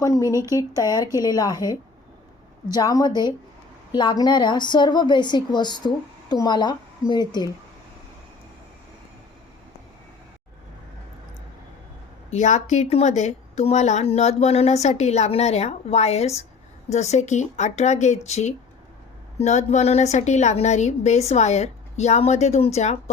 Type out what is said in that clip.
आपण mini kit तयार केलेला आहे, ज्यामध्ये लागणाऱ्या सर्व बेसिक वस्तू तुम्हाला मिळतील. या किटमध्ये तुम्हाला नथ बनवण्यासाठी लागणाऱ्या वायर्स, जसे की 18 गेजची नथ बनवण्यासाठी लागणारी बेस वायर, यामध्ये तुमच्या.